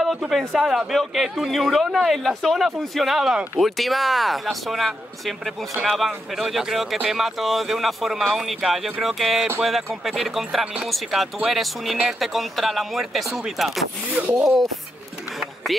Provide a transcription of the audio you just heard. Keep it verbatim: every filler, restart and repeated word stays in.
Tu pensada, veo que tus neuronas en la zona funcionaban. ¡Última! En la zona siempre funcionaban, pero yo creo que te mato de una forma única. Yo creo que puedes competir contra mi música. Tú eres un inerte contra la muerte súbita. Uf.